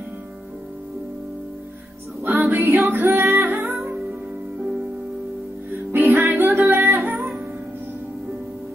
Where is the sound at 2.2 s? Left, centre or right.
Right.